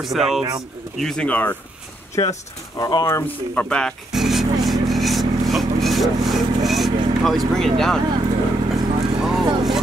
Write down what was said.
Ourselves using our chest, our arms, our back. Oh, he's bringing it down. Oh.